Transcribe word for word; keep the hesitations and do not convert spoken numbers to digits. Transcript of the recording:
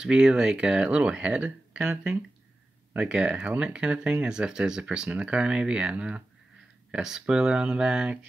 To be like a little head kind of thing. Like a helmet kind of thing, as if there's a person in the car maybe, I don't know. Got a spoiler on the back.